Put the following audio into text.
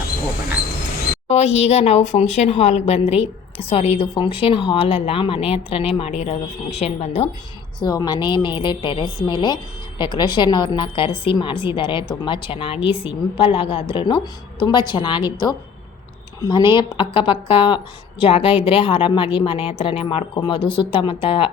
ಹೋಗೋಣ. ಸೊ ಈಗ ನಾವು ಫಂಕ್ಷನ್ ಹಾಲ್ಗೆ ಬಂದ್ರಿ. ಸಾರಿ, ಇದು ಫಂಕ್ಷನ್ ಹಾಲಲ್ಲ, ಮನೆ ಹತ್ರನೇ ಮಾಡಿರೋದು ಫಂಕ್ಷನ್ ಬಂದು. ಸೊ ಮನೆ ಮೇಲೆ, ಟೆರೆಸ್ ಮೇಲೆ ಡೆಕೋರೇಷನ್ ಅವ್ರನ್ನ ಕರೆಸಿ ಮಾಡಿಸಿದ್ದಾರೆ. ತುಂಬ ಚೆನ್ನಾಗಿ, ಸಿಂಪಲ್ ಆಗಾದ್ರೂ ತುಂಬ ಚೆನ್ನಾಗಿತ್ತು. ಮನೆ ಅಕ್ಕಪಕ್ಕ ಜಾಗ ಇದ್ದರೆ ಆರಾಮಾಗಿ ಮನೆ ಹತ್ರನೇ ಮಾಡ್ಕೊಬೋದು. ಸುತ್ತಮುತ್ತ.